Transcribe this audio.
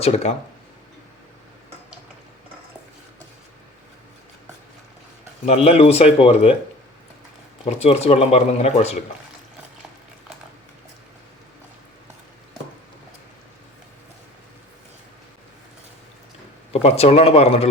കുഴച്ചെടുക്കാം. നല്ല ലൂസായി പോകരുത്, കുറച്ച് കുറച്ച് വെള്ളം പാർന്ന് ഇങ്ങനെ കുഴച്ചെടുക്കാം. ഇപ്പോൾ പച്ചവെള്ളമാണ് പാർന്നിട്ടുള്ളത്.